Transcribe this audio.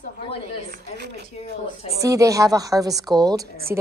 See, they have a Harvest Gold. See,